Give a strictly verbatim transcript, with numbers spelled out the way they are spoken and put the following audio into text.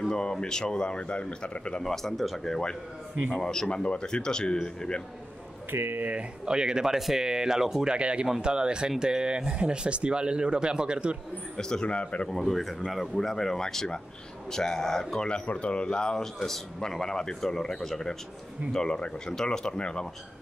Mi showdown y tal, me están respetando bastante, o sea que guay. Vamos sumando botecitos y, y bien. Que, oye, ¿qué te parece la locura que hay aquí montada de gente en el festival, el European Poker Tour? Esto es una, pero como tú dices, una locura, pero máxima. O sea, colas por todos los lados. Es, bueno, van a batir todos los récords, yo creo. Todos los récords, en todos los torneos, vamos.